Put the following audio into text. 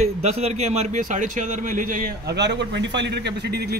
10,000 की MRP है, 6,500 में ले जाइए। अगारो को 25 लीटर कैपेसिटी देख लीजिए।